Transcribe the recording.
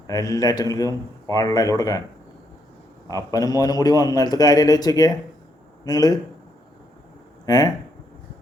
എല്ലാറ്റങ്ങൾക്കും പള്ളയിൽ കൊടുക്കാൻ. അപ്പനും മോനും കൂടി വന്നാലത്തെ കാര്യമല്ലേ വെച്ചൊക്കെ നിങ്ങൾ. ഏ?